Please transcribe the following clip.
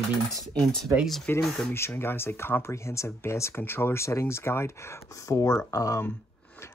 In today's video, I'm going to be showing you guys a comprehensive best controller settings guide for